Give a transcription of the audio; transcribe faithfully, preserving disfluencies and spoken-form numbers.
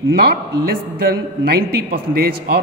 Not less than ninety percentage or.